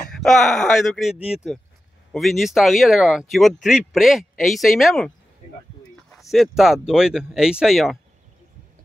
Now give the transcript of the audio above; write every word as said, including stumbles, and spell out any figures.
Ai, não acredito. O Vinícius tá ali, olha, ó. Tirou triplê. É isso aí mesmo? Você tá doido. É isso aí, ó.